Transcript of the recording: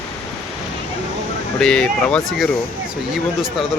ನೋಡಿ ಪ್ರವಾಸಿಗರು, ಸೊ ಈ ಒಂದು ಸ್ಥಳದಲ್ಲಿ.